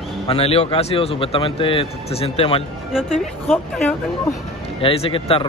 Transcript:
Manely Ocasio supuestamente se siente mal. Yo estoy bien joca, yo no tengo. Ella dice que está.